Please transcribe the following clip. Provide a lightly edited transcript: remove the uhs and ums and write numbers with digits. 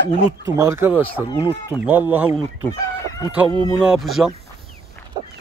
Unuttum arkadaşlar, unuttum. Vallahi unuttum. Bu tavuğumu ne yapacağım?